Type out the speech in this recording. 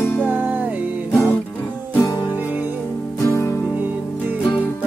Kay habulin, hindi.